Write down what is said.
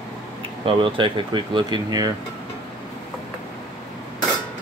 So we'll take a quick look in here.